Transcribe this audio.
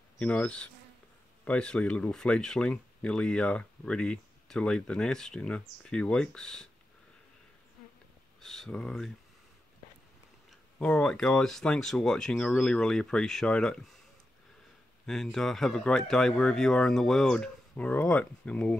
You know, it's basically a little fledgling, nearly ready to leave the nest in a few weeks. So, alright guys, thanks for watching. I really, really appreciate it. And have a great day wherever you are in the world. Alright, and we'll